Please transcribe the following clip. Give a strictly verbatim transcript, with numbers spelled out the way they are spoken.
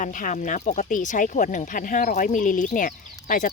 ทำนะ ปกติใช้ขวด พันห้าร้อย มิลลิลิตรเนี่ยแต่จะ